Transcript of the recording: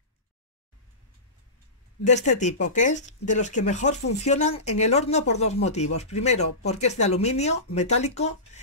De este tipo, que es de los que mejor funcionan en el horno por dos motivos. Primero, porque es de aluminio metálico.